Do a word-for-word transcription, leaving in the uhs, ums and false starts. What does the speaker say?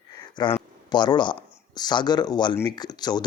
राहणार पारोळा, सागर वाल्मिक चौधरी.